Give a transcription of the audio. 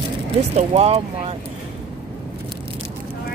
This the Walmart.